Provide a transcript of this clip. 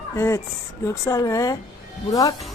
Evet, Göksel ve Burak.